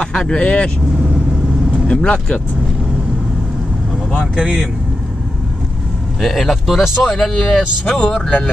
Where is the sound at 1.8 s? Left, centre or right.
Left.